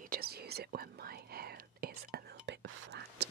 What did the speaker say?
Just use it when my hair is a little bit flat.